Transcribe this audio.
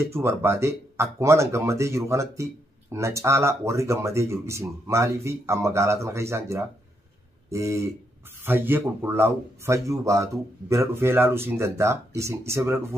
Jechuu barbaade, akkuma nan gammadee jiru kanatti na caalaa warri gammadee jiru isin. Maaliifi amma magaalaa tana keessaan jira. Fayyee qulqullaa'u fayyuu baatu bira dhufee ilaaluu isin danda'a. Isin isa bira dhufuu.